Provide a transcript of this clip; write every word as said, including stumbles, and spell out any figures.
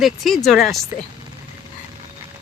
দেখছি জোরে আসছে।